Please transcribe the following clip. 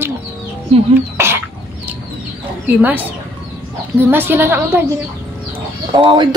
Gimas. Gimas, kilala mo ba dyan? Kawawa.